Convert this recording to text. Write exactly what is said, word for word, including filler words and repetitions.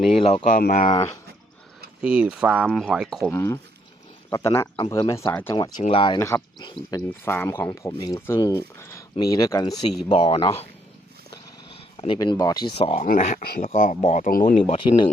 นี้เราก็มา ที่ฟาร์มหอยขม รัตนะอำเภอแม่สายจังหวัดเชียงรายนะครับ เป็นฟาร์มของผมเองซึ่ง มีด้วยกันสี่บ่อเนาะ อันนี้เป็นบ่อที่สองนะฮะแล้วก็บ่อตรงนู้นนี่บ่อที่หนึ่ง